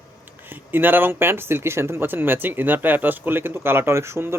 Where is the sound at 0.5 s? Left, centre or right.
Right.